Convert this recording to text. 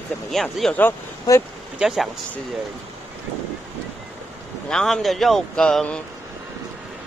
怎么样，只是有时候会比较想吃而已。然后他们的肉羹。